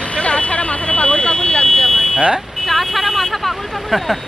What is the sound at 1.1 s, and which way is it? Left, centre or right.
Vehicle, left.